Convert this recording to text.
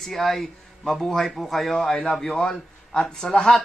Mabuhay po kayo. I love you all. At sa lahat